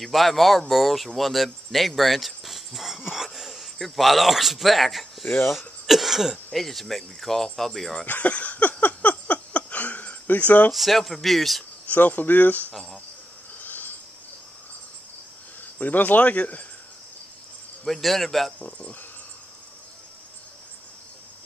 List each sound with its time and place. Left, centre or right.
0.0 s speech: centre
5.2 s speech: left
5.9 s speech: centre
8.0 s a sound: left
10.7 s speech: centre
11.9 s speech: left
13.6 s a sound: left
15.6 s speech: left
17.8 s speech: centre
18.6 s speech: left